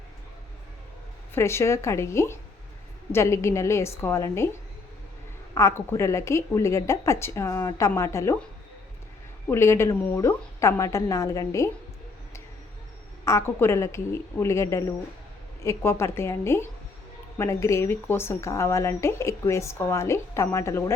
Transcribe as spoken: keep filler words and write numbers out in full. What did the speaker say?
ఫ్రెష్గా కడిగి జల్లి గిన్నెలో వేసుకోవాలండి. ఆకుకూరలకి ఉల్లిగడ్డ, పచ్చి టమాటాలు, ఉల్లిగడ్డలు మూడు, టమాటాలు నాలుగండి. ఆకుకూరలకి ఉల్లిగడ్డలు ఎక్కువ పడతాయండి. మన గ్రేవీ కోసం కావాలంటే ఎక్కువ వేసుకోవాలి. టమాటాలు కూడా.